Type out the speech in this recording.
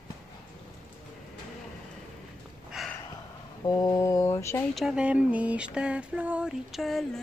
O, și aici avem niște floricele.